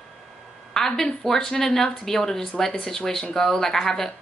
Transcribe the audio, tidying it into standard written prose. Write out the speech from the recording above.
I've been fortunate enough to be able to just let the situation go. Like, I haven't